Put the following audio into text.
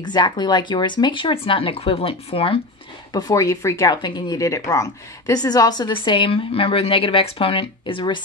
Exactly like yours. Make sure it's not an equivalent form before you freak out thinking you did it wrong. This is also the same. Remember, the negative exponent is